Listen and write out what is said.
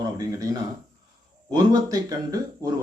அப்படின்னு கேட்டிங்கன்னா, உருவத்தை கண்டு ஒரு